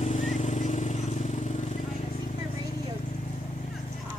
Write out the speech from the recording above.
I think my radio.